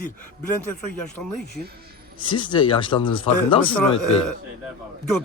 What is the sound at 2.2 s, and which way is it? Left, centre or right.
A man's voice, centre.